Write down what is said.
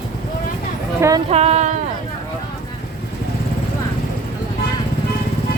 เชิญค่ะ